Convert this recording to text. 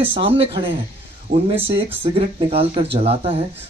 सामने खड़े हैं। उनमें से एक सिगरेट निकालकर जलाता है।